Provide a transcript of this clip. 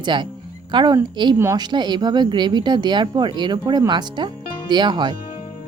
যায়, কারণ এই মশলা এভাবে গ্রেভিটা দেওয়ার পর এর ওপরে মাছটা দেওয়া হয়।